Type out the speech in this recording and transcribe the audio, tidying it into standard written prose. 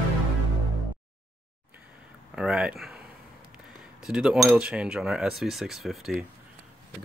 Alright, to do the oil change on our SV650, we're